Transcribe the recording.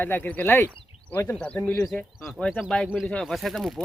કે લઈ ઓય તમ સાધન મિલ્યું છે, ઓય તમ બાઈક મિલ્યું છે, વસે તમ ઊભો.